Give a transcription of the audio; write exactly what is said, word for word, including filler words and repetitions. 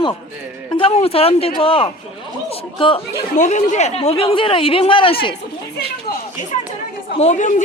한 과목 사람 되고 그 모병제 모병제로 이백만 원씩. 모병제.